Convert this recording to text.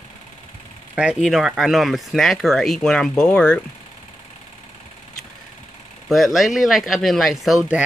I know I'm a snacker. I eat when I'm bored. But lately, like, I've been, like, so down.